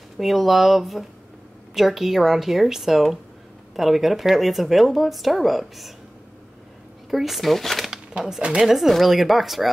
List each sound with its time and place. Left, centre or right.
0.2 s a woman's voice: centre
7.1 s speech: centre
8.4 s speech: centre
8.6 s a woman's voice: centre